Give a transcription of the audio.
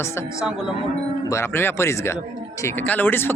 असतं? सांगोला मोठं. बरं, आपण व्यापारीच का? ठीक आहे. कालवडीच फक्त.